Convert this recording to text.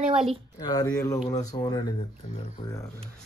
वाली। यार ये लोग ना सोने नहीं देते मेरे को यार।